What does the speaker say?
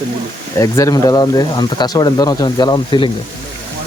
Excitement ఎలా ఉంది? అంత కష్టపడిన దూరం వచ్చినందుకు ఎలా ఉంది ఫీలింగ్?